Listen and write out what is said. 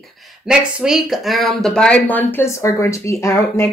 Next week, the bi-monthlies are going to be out.